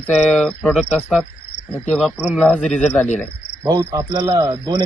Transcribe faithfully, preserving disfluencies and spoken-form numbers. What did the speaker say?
Product असतात आणि ते वापरून मला हाच रिझल्ट आलेला आहे. भाऊ, आपल्याला दोन.